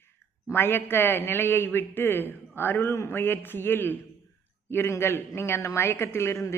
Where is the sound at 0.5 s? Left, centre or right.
Left.